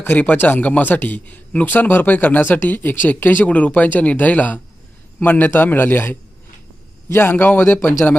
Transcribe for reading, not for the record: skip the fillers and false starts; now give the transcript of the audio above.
खरीपाच्या हंगामासाठी नुकसान भरपाई करण्यासाठी 181 कोटी रुपयांच्या निधीला मान्यता मिळाली आहे. या हंगामामध्ये पंचनाम्या.